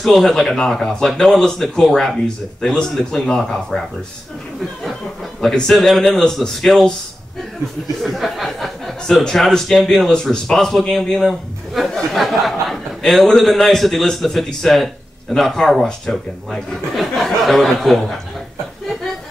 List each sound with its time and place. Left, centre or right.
0.0 s speech: centre
5.4 s speech: centre
8.0 s speech: centre